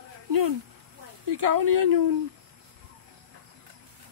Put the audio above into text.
Yun. Ikaw niya yun.